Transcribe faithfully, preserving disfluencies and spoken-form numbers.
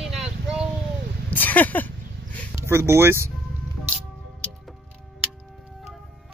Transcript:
Ass bro. For the boys.